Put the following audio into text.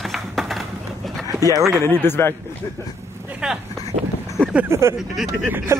Yeah, we're gonna need this back. Yeah.